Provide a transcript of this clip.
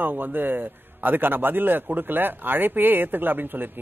அவங்க வந்து அதுக்கான பதில கொடுக்கல, அழைப்பையே ஏத்துக்கல அப்படின்னு சொல்லியிருக்கீங்க.